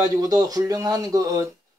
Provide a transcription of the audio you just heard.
가지고도 훌륭한.